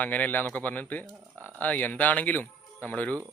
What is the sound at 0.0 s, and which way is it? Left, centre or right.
Speech, left.